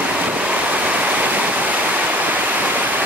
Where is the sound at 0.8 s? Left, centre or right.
Right.